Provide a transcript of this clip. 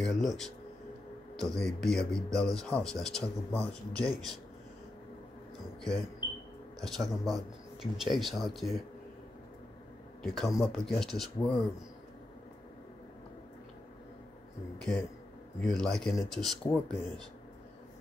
Looks, though they be a rebellious house. That's talking about Jakes. Okay? That's talking about you Jakes out there to come up against this word. Okay? You're likening it to scorpions.